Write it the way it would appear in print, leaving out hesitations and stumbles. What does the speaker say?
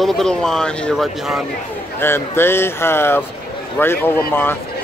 Little bit of line here right behind me, and they have right over my